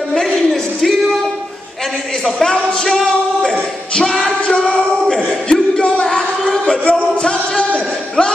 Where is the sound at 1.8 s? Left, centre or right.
Centre.